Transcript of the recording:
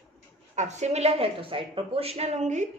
अब सिमिलर है तो साइड प्रोपोर्शनल होंगी।